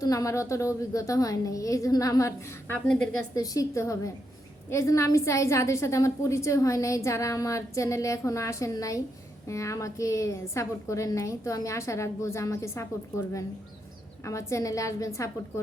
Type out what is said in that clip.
আমার অতটা অভিজ্ঞতা হয় নাই, এই জন্য আমার আপনাদের কাছ থেকে শিখতে হবে। এই জন্য আমি চাই যাদের সাথে আমার পরিচয় হয় নাই, যারা আমার চ্যানেলে এখনও আসেন নাই, আমাকে সাপোর্ট করেন নাই, তো আমি আশা রাখবো যে আমাকে সাপোর্ট করবেন, আমার চ্যানেলে আসবেন, সাপোর্ট করবেন।